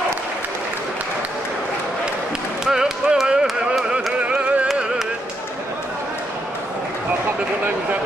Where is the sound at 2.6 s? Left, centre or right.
Centre.